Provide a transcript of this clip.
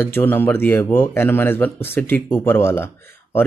जो नंबर दिया है वो n-1 उससे ठीक ऊपर वाला, और।